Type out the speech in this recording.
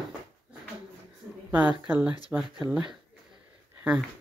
بارك الله تبارك الله. ها.